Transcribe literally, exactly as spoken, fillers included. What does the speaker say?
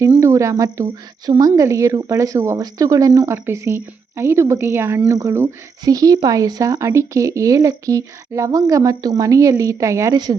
ಸಿಂಧೂರ ಮತ್ತು ಸುಮಂಗಲಿಯರು ಬಳಸುವ ವಸ್ತುಗಳನ್ನು ಅರ್ಪಿಸಿ. ಐದು ಬಗೆಯ ಹಣ್ಣುಗಳು, ಸಿಹಿ ಪಾಯಸ, ಅಡಿಕೆ, ಏಲಕ್ಕಿ, ಲವಂಗ ಮತ್ತು ಮನೆಯಲ್ಲಿ ತಯಾರಿಸಿದ.